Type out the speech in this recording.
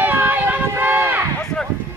今のプレー。